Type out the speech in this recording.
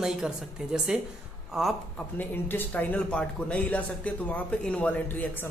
नहीं कर सकते, जैसे आप अपने इंटेस्टाइनल पार्ट को नहीं हिला सकते तो वहां पे इनवॉलेंट्री एक्शन।